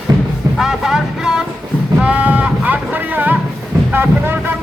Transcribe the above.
Bansgram, Atgharia, Kumardanga.